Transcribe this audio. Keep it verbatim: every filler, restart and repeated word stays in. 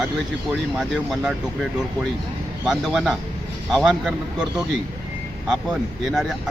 आदिवासी कोळी, महादेव मल्हार टोकरे ढोरकोळी बांधवांना आवाहन कर करतो की आपण येणाऱ्या.